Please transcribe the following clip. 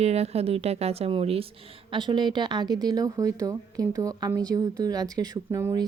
রাখা দুইটা কাঁচামরিচ। আসলে এটা আগে দিলেও হইতো, কিন্তু আমি যেহেতু আজকে শুকনো মরিচ।